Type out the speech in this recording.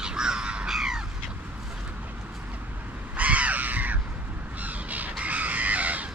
(no speech)